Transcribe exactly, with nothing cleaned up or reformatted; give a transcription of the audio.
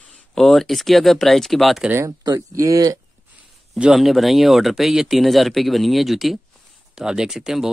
और इसकी अगर प्राइस की बात करें तो ये जो हमने बनाई है ऑर्डर पे, ये तीन हज़ार रुपये की बनी है जूती। तो आप देख सकते हैं बहुत।